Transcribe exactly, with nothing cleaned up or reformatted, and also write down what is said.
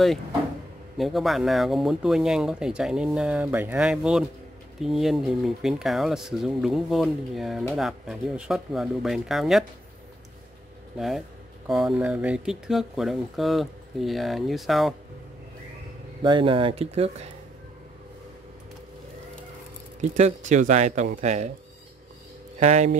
Nếu các bạn nào có muốn tua nhanh có thể chạy lên bảy mươi hai vôn. Tuy nhiên thì mình khuyến cáo là sử dụng đúng vôn thì nó đạt hiệu suất và độ bền cao nhất. Đấy. Còn về kích thước của động cơ thì như sau. Đây là kích thước kích thước chiều dài tổng thể hai mươi.